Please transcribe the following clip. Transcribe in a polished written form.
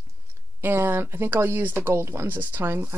And I think I'll use the gold ones this time.